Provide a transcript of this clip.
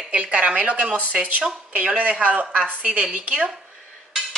El caramelo que hemos hecho, que yo lo he dejado así de líquido.